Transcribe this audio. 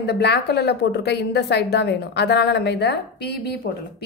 இந்த பிளாக் கலரில் போட்டிருக்க இந்த சைடு தான் வேணும். அதனால் நம்ம இதை பிபி போடலாம்.